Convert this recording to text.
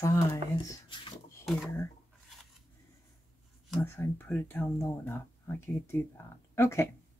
Size here, unless I put it down low enough. I could do that. Okay.